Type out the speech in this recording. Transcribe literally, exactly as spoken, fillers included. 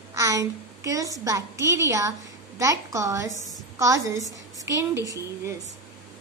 And kills bacteria that cause, causes skin diseases.